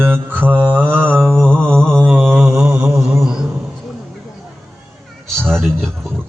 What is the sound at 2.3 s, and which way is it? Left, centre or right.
Mantra, right.